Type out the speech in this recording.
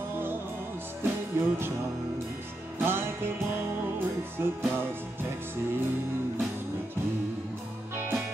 Lost in your charms, I could waltz across Texas with you.